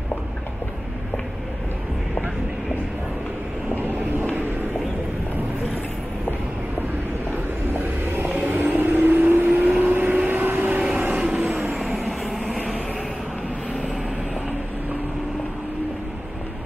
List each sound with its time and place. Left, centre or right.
3.7 s vehicle: right
7.8 s vehicle: right
9.8 s vehicle: right
10.7 s train: right
11.1 s vehicle: right
12.1 s vehicle: centre